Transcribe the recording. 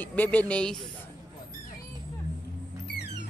Bebenês.